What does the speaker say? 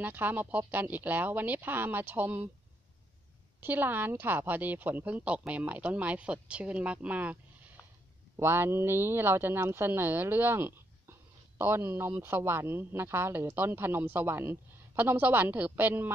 นะคะมาพบกันอีกแล้ว วันนี้พามาชม ที่ร้านค่ะ พอดีฝนเพิ่งตกใหม่ๆ ต้นไม้สดชื่นมากๆ วันนี้เราจะนำเสนอเรื่อง ต้นนมสวรรค์นะคะ หรือต้นพนมสวรรค์ พนมสวรรค์ถือเป็น